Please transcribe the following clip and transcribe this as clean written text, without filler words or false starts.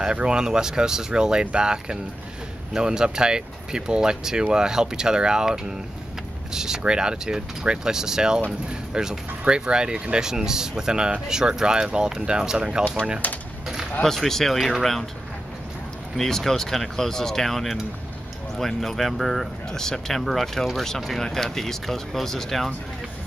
Everyone on the West Coast is real laid back and no one's uptight. People like to help each other out, and it's just a great attitude, great place to sail, and there's a great variety of conditions within a short drive all up and down Southern California. Plus we sail year round. And the East Coast kind of closes down in when November, September, October, something like that. The East Coast closes down.